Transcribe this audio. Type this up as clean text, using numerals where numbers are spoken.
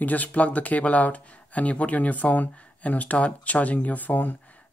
You just plug the cable out and you put it on your phone and you start charging your phone.